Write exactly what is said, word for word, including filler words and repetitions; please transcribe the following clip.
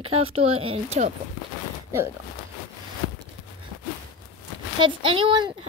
Craft door and teleport. There we go. Has anyone